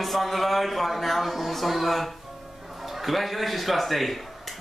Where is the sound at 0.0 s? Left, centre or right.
Centre.